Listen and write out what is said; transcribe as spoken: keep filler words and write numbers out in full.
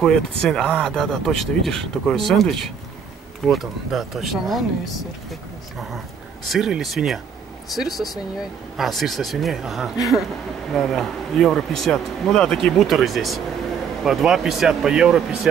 Этот сэндвич. А, да, да, точно, видишь, такой вот сэндвич. Вот он, да, точно. Жамон и сыр как раз. Ага. Сыр или свинья? Сыр со свиньей. А, сыр со свиньей, ага. Да, да, евро пятьдесят. Ну да, такие бутеры здесь. По два пятьдесят, по евро пятьдесят.